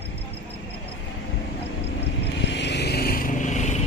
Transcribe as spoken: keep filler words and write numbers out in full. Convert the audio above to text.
(no speech)